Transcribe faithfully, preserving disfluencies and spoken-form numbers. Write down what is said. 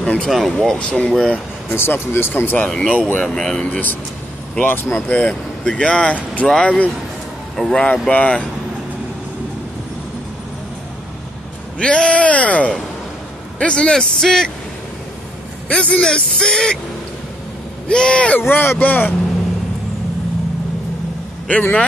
I'm trying to walk somewhere and something just comes out of nowhere, man, and just blocks my path. The guy driving arrived by. Yeah! Isn't that sick? Isn't that sick? Yeah, ride by. Every night.